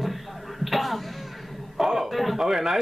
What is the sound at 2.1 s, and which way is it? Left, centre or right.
Speech, centre.